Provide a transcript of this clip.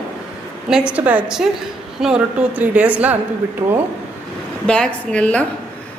Next patch இன்னும் ஒரு 2-3 டேஸில் அனுப்பி விட்டுருவோம். பேக்ஸுங்கெல்லாம்.